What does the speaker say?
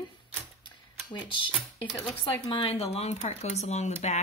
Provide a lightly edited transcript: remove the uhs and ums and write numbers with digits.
Which, if it looks like mine, the long part goes along the back.